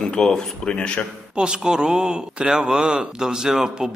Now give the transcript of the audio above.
Контрола в ускорения шах? По-скоро трябва да взема по